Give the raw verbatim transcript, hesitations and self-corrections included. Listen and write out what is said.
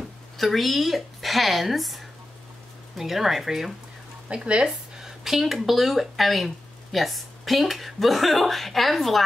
Three pens. Let me get them right for you. Like this. Pink, blue, I mean, yes, pink, blue, and black.